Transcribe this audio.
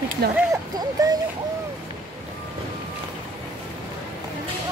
Wait lang. Doon tayo, oh.